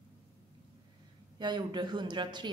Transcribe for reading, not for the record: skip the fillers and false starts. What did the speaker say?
Jag gjorde 103.